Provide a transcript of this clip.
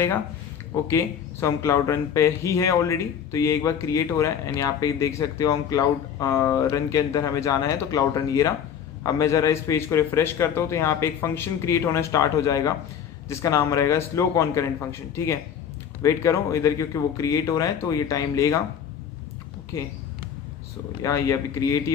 Okay, सो हम cloud run पे ही है ऑलरेडी, तो ये एक बार क्रिएट हो रहा है। एंड यहाँ पे देख सकते हो हम क्लाउड रन के अंदर हमें जाना है, तो क्लाउड रन ये रहा। अब मैं ज़रा इस पेज को रिफ्रेश करता हूँ तो यहाँ पे एक फंक्शन क्रिएट होना स्टार्ट हो जाएगा जिसका नाम रहेगा slow concurrent function, ठीक है। वेट करो इधर क्योंकि वो क्रिएट हो रहा है तो ये टाइम लेगा। ओके, सो या ये अभी क्रिएट ही।